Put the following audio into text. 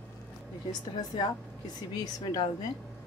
देखिए इस तरह से आप किसी भी इसमें डाल दें।